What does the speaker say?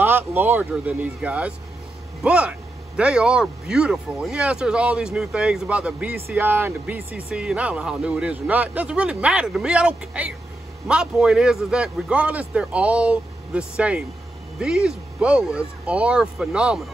Lot larger than these guys, but they are beautiful. And yes, there's all these new things about the BCI and the BCC, and I don't know how new it is or not. It doesn't really matter to me. I don't care. My point is that regardless, they're all the same. These boas are phenomenal.